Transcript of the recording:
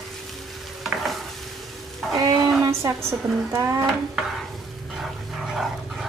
Oke, masak sebentar.